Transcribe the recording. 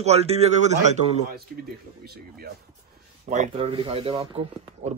Quality भी अगर वो दिखाता हूँ लोग। इसकी भी देख लो, कोई से भी आप व्हाइट कलर भी दिखाई दे आपको। और।